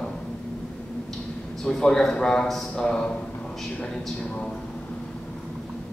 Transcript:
So we photographed the rocks. Oh shoot, I need to.